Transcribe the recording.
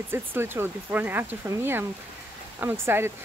It's literally before and after for me. I'm excited.